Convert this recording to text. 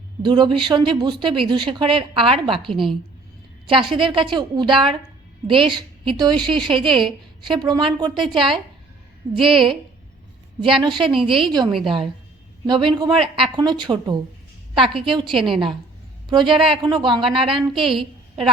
দুরভিসন্ধি বুঝতে বিধুশেখরের আর বাকি নেই। চাষিদের কাছে উদার দেশ হিতৈষী সেজে সে প্রমাণ করতে চায় যে যেন সে নিজেই জমিদার। নবীন কুমার এখনও ছোট, তাকে কেউ চেনে না। প্রজারা এখনও গঙ্গানারায়ণকেই।